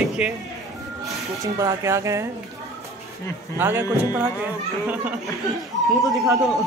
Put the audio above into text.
देखिए कोचिंग पढ़ा के आ गए हैं, आ गए कोचिंग पढ़ा के। मुँह तो दिखा दो।